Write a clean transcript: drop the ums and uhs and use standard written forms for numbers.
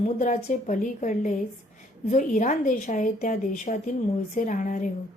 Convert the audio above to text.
समुद्राचे पलीकडलेच जो इराण देश आहे त्या देशातील मूळचे राहणारे होत.